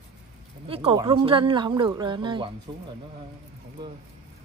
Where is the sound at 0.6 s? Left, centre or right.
Centre.